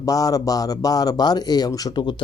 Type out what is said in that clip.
বারবার বারবার এই অংশটুকুতে।